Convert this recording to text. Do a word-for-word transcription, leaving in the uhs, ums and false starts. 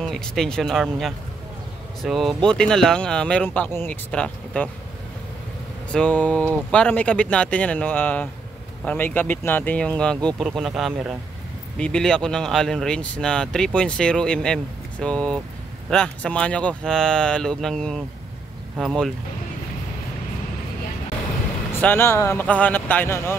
Extension arm niya. So buti na lang uh, mayroon pa akong extra ito. So para may kabit natin yan, ano, uh, para may kabit natin yung uh, GoPro ko na camera, bibili ako ng Allen wrench na three point zero millimeter. So tara, samahan niyo ako sa loob ng uh, mall. Sana uh, makahanap tayo na, no,